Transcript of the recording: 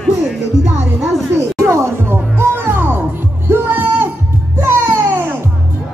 Quelle di dare la sveglia. Giorno 1, 2, 3!